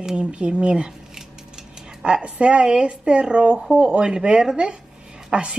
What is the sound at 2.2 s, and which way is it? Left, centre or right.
Speech, right.